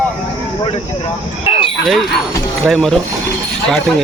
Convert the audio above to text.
ఏయ్ primer starting.